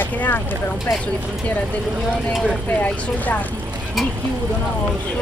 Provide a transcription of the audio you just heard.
Che è anche però un pezzo di frontiera dell'Unione Europea. I soldati li chiudono.